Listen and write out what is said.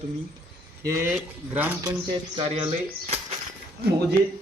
तुम्ही हे ग्रामपंचायत कार्यालय मौजे.